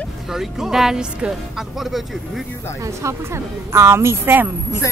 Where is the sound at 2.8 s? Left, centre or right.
Right.